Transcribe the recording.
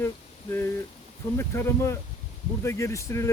Fındık tarımı burada geliştirilecek.